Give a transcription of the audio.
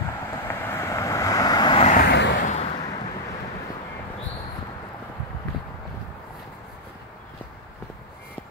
(no speech)